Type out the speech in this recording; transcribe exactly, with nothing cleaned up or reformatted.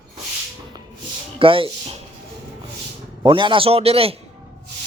Kay unya na so dire.